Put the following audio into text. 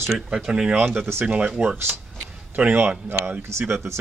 By turning it on that the signal light works. Turning on, you can see that the